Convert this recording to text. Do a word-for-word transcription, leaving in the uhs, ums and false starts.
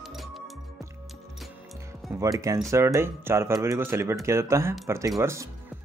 World cancer day चार फरवरी को celebrate किया जाता है प्रत्येक वर्ष।